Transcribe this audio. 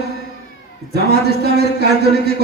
জামাত ইসলামের কার্যনীতি।